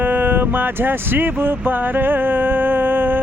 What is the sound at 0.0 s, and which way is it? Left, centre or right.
Speech, right.